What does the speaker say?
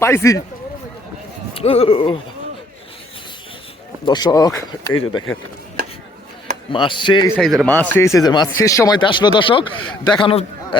পাইছি দর্শক, এই যে দেখেন মাছ, সেই সাইজের মাছ, সেই সাইজের মাছ। শেষ সময়তে আসলো দর্শক, দেখানোর।